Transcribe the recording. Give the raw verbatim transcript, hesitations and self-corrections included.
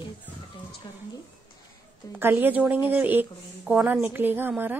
Attach करूँगी। तो कलियाँ जोड़ेंगे जब एक कोना निकलेगा हमारा।